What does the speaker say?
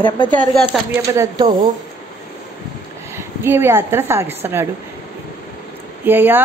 బ్రహ్మచారిగా సంయమనంతో జీవయాత్ర సాగిస్తున్నాడు. యయా.